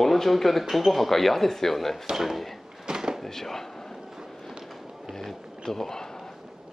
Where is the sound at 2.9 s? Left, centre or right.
Centre.